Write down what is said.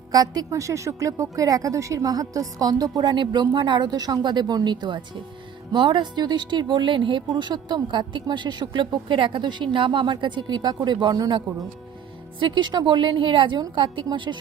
কার্তিক মাসের শুক্লপক্ষের একাদশীর মাহাত্ম্য স্কন্দ পুরাণে ব্রহ্মা নারদ সংবাদে বর্ণিত আছে। মহারাজ যুধিষ্ঠির বললেন, হে পুরুষোত্তম, কার্তিক মাসের শুক্লপক্ষের একাদশীর নাম আমার কাছে কৃপা করে বর্ণনা করুন। শ্রীকৃষ্ণ বললেন, হে রাজন, কার্তিক মাসের